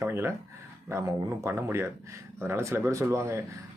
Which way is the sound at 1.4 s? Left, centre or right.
Right.